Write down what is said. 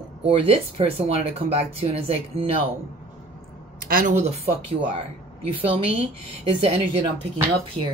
Or this person wanted to come back to you and it's like, no, I know who the fuck you are. You feel me? It's the energy that I'm picking up here.